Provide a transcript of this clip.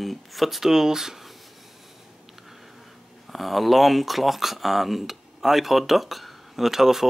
Footstools, alarm clock and iPod dock, another telephone.